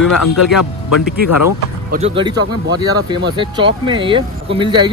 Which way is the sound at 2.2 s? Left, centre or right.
Centre.